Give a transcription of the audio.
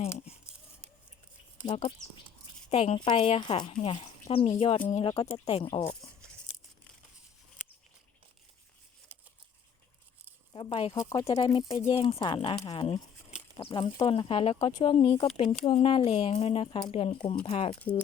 เราก็ แต่งไปอะค่ะ เนี่ย ถ้ามียอดนี้เราก็จะแต่งออก แล้วใบเขาก็จะได้ไม่ไปแย่งสารอาหาร กับลำต้นนะคะ แล้วก็ช่วงนี้ก็เป็นช่วงหน้าแล้งด้วยนะคะ เดือนกุมภาคือ